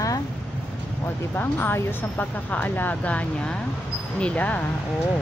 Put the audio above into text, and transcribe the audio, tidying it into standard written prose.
O, di ba? Ang ayos ng pagkakaalaga nila. Oh.